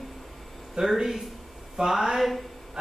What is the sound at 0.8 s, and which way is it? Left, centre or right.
Speech, right.